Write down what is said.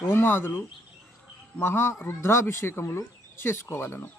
హోమాదులు, మహారుద్రాభిషేకములు చేసుకోవలెను.